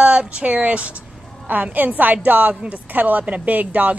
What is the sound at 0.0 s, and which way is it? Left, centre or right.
A woman's voice, right.